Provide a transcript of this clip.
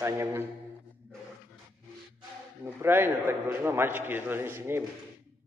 Таня. Ну правильно, так должно, мальчики же должны сильнее быть.